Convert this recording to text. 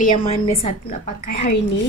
Yang mana satu nak pakai hari ni.